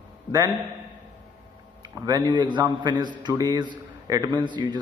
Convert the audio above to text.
Then when you exam finish 2 days, it means you just